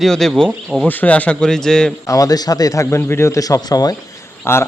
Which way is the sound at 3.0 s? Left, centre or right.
Left.